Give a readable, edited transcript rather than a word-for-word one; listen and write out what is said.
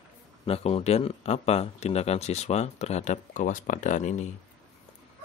Nah, kemudian apa tindakan siswa terhadap kewaspadaan ini?